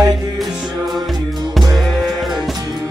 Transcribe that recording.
You, show you where to.